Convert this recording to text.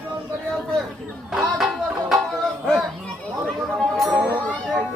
করিয়াছে। আজ দিবসে।